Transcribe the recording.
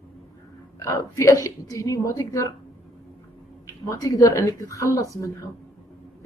في أشياء أنت هني ما تقدر إنك تتخلص منها.